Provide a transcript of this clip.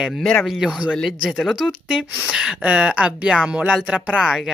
È meraviglioso e leggetelo tutti. Abbiamo L'altra Praga.